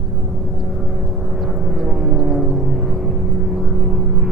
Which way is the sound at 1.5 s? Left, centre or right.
Centre.